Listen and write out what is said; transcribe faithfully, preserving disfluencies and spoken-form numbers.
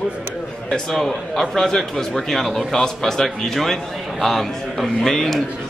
Okay, so our project was working on a low-cost prosthetic knee joint. Um, a main